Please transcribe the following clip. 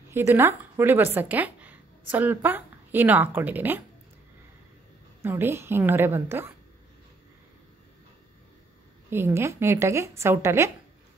ಇದನ್ನು ಹುಳಿ ಬರ್ಸೋಕ್ಕೆ ಸ್ವಲ್ಪ ಈನೋ ಹಾಕ್ಕೊಂಡಿದ್ದೀನಿ. ನೋಡಿ, ಹಿಂಗೆ ನೊರೆ ಬಂತು. ಹಿಂಗೆ ನೀಟಾಗಿ ಸೌಟಲ್ಲಿ.